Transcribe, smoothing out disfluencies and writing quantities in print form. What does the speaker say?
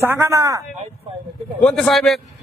सांगा ना, कोणते साहेब आहेत?